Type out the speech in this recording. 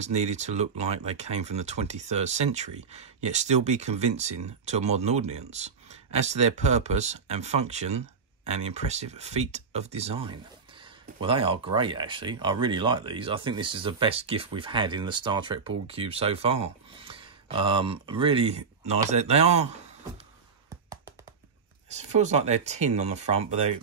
Needed to look like they came from the 23rd century, yet still be convincing to a modern audience as to their purpose and function and impressive feat of design. Well, they are great, actually. I really like these. I think this is the best gift we've had in the Star Trek Borgcube so far. Really nice. They are... It feels like they're tin on the front, but they're